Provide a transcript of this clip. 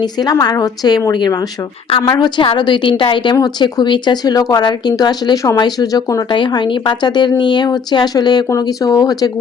নিছিলাম, আর হচ্ছে মুরগির মাংস। আমার হচ্ছে আরো 2-3টা আইটেম হচ্ছে খুবই ইচ্ছা ছিল করার, কিন্তু আসলে সময় সুযোগ কোনোটাই হয়নি। বাচ্চাদের নিয়ে হচ্ছে আসলে কোনো কিছু হচ্ছে।